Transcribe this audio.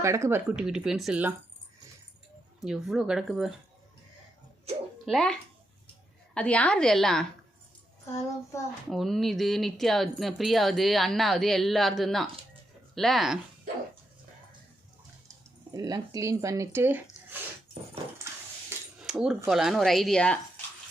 கிடக்கு பார், குட்டி குட்டி பென்சில்லாம் எவ்வளோ கிடக்கு பார். இல்லை, அது யாருது எல்லாம்? ஒன்று இது நித்யா, பிரியாவது, அண்ணாவது, எல்லாருதும் தான் இல்லை. எல்லாம் க்ளீன் பண்ணிவிட்டு ஊருக்கு போகலான்னு ஒரு ஐடியா.